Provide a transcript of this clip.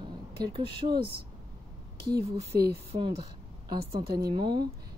Quelque chose qui vous fait fondre instantanément.